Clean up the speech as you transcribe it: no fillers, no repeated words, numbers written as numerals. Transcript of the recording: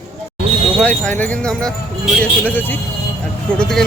তো ভাই ফাইনাল কিন্তু আমরা উলুবেড়িয়া চলে এসেছি, আর টোটো থেকে।